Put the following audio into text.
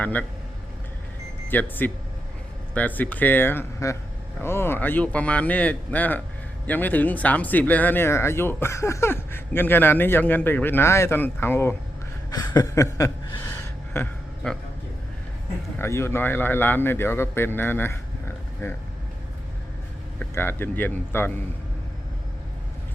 ณนัก70-80K ฮะโอ้อายุประมาณนี้นะ ยังไม่ถึง30เลยฮะเนี่ย อายุ เงินขนาดนี้ยังเงินไปไหนตอนถามโอ อายุน้อย100 ล้านเนี่ยเดี๋ยวก็เป็นนะเนี่ย อากาศเย็นๆตอน